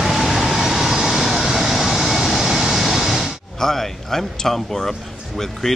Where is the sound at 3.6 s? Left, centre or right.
Centre.